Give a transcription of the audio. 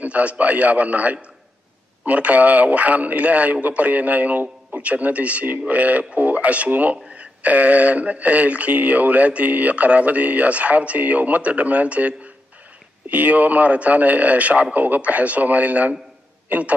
Intaasba ayaaba nahay. Marka waxaan Ilaahay uga baryaynaa inuu jannadiisii ku casuumo ehelkii iyo awlaaddii iyo qaraabadii iyo asxaabtii iyo ummadda dhammaanteed iyo maaragtaane shacabka uga baxay Somaliland inta.